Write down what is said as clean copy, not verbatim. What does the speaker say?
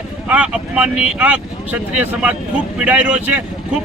આ અપમાનની આગ ક્ષત્રિય સમાજ ખૂબ પીડાઈ રહ્યો છે, ખૂબ.